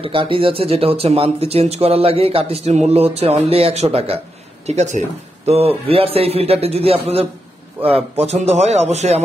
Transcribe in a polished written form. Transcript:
Cartridge আছে, যেটা হচ্ছে মান্থলি চেঞ্জ করার লাগে। কার্টিজটির মূল্য হচ্ছে অনলি 100 টাকা, ঠিক আছে। তো ভিউয়ার্স, এই ফিল্টারটি যদি আপনাদের পছন্দ হয় অবশ্যই।